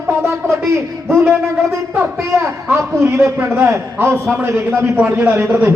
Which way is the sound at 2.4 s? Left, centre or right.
Right.